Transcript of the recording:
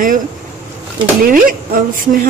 उबली हुई और उसमें।